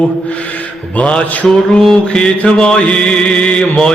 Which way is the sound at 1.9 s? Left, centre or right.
Left.